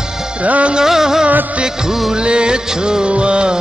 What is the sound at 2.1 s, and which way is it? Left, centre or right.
Music, right.